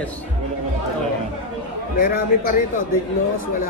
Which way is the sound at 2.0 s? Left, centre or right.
Left.